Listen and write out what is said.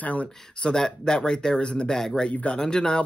talent. So that right there is in the bag, right? You've got undeniable